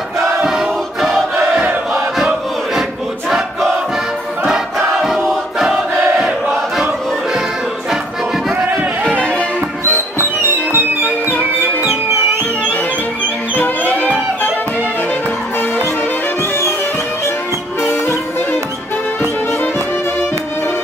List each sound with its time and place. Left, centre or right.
0.5 s choir: centre
2.1 s crowd: centre
3.3 s battle cry: centre
4.7 s choir: centre
9.2 s music: left
9.9 s music: right
13.2 s music: left